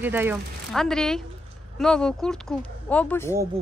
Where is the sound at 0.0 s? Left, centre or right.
Centre.